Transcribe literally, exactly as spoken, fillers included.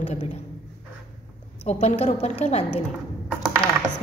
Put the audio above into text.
કર બેટા, ઓપન કર, ઓપન કર, વાંધો નહીં. હા.